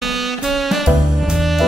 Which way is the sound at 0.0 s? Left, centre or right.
Centre.